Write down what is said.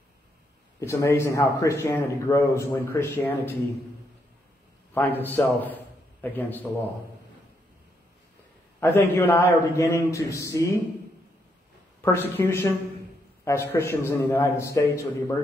It's amazing how Christianity grows when Christianity finds itself against the law. I think you and I are beginning to see persecution as Christians in the United States with the emergence.